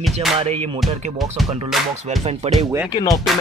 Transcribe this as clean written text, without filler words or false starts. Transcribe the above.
नीचे हमारे ये मोटर के बॉक्स और controller box well fine पड़े हुए हैं। के नॉब पे।